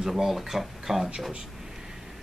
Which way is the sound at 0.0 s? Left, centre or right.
Centre.